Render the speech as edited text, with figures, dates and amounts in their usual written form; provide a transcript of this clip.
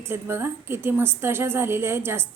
बघा किती मस्त अशा झालेल्या आहेत. जास्त.